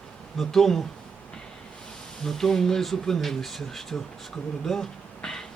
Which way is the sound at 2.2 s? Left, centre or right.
Centre.